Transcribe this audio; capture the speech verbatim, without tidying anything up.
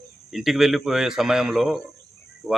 ఇంటికి వెళ్ళిపోయే సమయంలో.